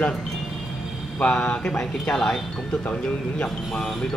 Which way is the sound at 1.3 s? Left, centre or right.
Left.